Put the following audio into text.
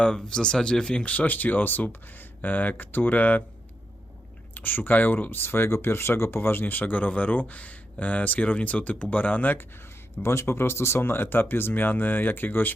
W zasadzie większości osób, które szukają swojego pierwszego poważniejszego roweru z kierownicą typu baranek, bądź po prostu są na etapie zmiany jakiegoś.